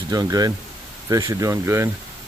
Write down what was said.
Doing good. Fish are doing good.